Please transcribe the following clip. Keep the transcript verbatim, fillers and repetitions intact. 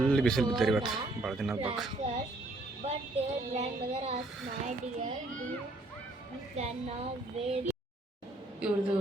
ಅಲ್ಲಿ ಬಿಸಿಲು ಬಿದ್ದಾರೆ ಇವತ್ತು ಭಾಳ ದಿನ ಬಾಕ್. Crackers, but their grandmother asked, "My dear, do you can now where ಇವ್ರದ್ದು.